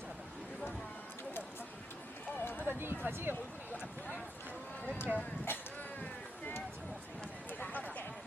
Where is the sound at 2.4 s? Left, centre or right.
Left.